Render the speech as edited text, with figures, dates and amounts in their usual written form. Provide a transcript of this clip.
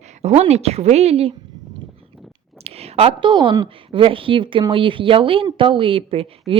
Гонить хвилі. А то он верхівки моїх ялин та липи.